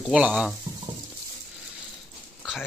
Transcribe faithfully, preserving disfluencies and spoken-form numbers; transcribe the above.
锅了啊！开。